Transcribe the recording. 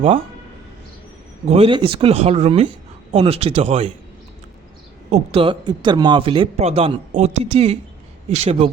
Gohira school হলরুমে অনুষ্ঠিত হয়। উক্ত ইফতার মাহফিলে প্রধান অতিথি হিসেবে।